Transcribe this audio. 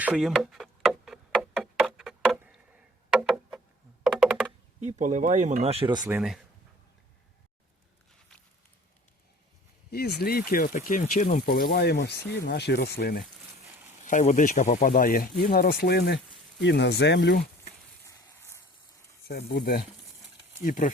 І поливаємо наші рослини. І з лійки отаким чином поливаємо всі наші рослини. Хай водичка попадає і на рослини, і на землю. Це буде і